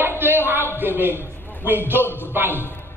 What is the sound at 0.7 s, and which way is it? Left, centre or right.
Speech, right.